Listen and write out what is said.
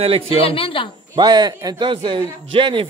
Elección. Almendra. Vaya, entonces, Jennifer.